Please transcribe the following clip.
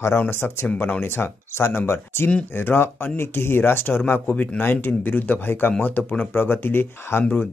हराउन सक्षम बनाउनेछ। 7 नम्बर, चीन र अन्य केही राष्ट्रहरूमा कोभिड-19 विरुद्ध भएका महत्त्वपूर्ण प्रगतिले हाम्रो।